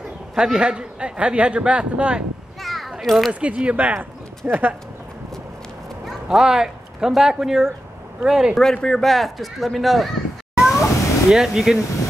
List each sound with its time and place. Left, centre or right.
0.3 s a man's voice: centre
2.6 s children playing: centre
3.3 s speech: centre
6.0 s a man's voice: centre
8.5 s speech: centre
10.6 s cat: centre